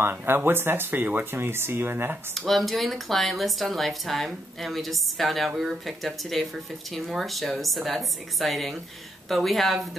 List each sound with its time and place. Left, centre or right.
0.0 s speech: right
2.3 s speech: centre